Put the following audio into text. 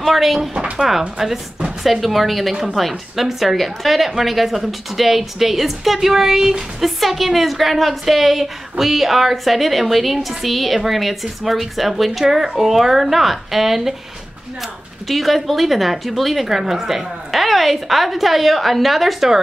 Morning. Wow, I just said good morning and then complained. Let me start again. Good morning, guys. Welcome to today. Today is February the 2nd. Is Groundhog's Day. We are excited and waiting to see if we're going to get 6 more weeks of winter or not. And no. Do you guys believe in that? Do you believe in Groundhog's Day? Anyways, I have to tell you another story.